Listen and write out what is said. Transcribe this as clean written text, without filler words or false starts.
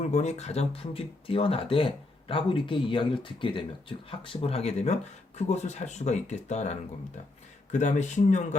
물건이 가장 품질이 뛰어나대 라고 이렇게 이야기를 듣게 되면, 즉 학습을 하게 되면 그것을 살 수가 있겠다라는 겁니다. 그 다음에 신념과